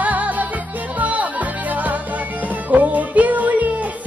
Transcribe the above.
За снегом гуляла. Купил.